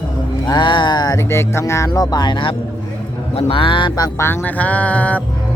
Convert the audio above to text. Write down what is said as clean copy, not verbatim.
เด็กๆทำงานรอบบ่ายนะครับ มันมาปังๆนะครับ